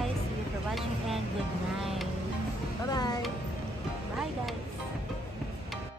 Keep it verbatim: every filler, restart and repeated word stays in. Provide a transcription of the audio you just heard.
Thank you for watching and good night. Bye-bye! Bye, guys!